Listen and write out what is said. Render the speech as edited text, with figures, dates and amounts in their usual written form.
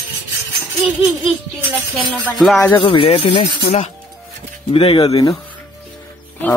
ल आजको भिडियो यति नै, ल बिदाई गरिदिनु।